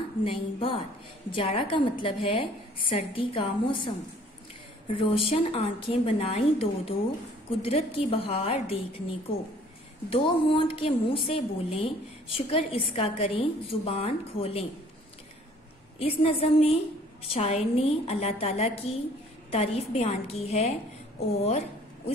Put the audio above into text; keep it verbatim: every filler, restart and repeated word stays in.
नई बात। जाड़ा का मतलब है सर्दी का मौसम। रोशन आंखें बनाई दो दो, कुदरत की बहार देखने को। दो होंठ के मुंह से बोलें, शुक्र इसका करें, जुबान खोलें। इस नज़म में शायर ने अल्लाह ताला की तारीफ़ बयान की है और।